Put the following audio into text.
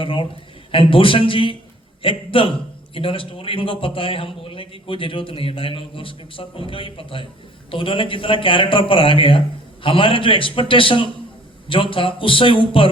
Role. And Bhushan ji एकदम, इन्होंने story इनको पता है, हम बोलने की कोई जरूरत नहीं है, डायलॉग और स्क्रिप्ट सब उनको ही पता है। तो उन्होंने जितना कैरेक्टर पर आ गया, हमारे जो एक्सपेक्टेशन जो था उससे ऊपर।